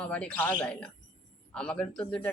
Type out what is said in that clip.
বাড়ি খাওয়া যায় না। আমাদের তো দুইটা।